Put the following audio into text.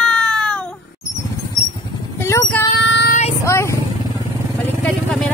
Hello guys! Oy, baliktad yung camera.